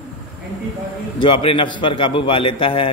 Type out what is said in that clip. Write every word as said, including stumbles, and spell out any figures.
जो अपने नफ्स पर काबू पा लेता है।